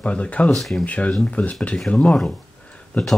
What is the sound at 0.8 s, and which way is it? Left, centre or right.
Speech, centre.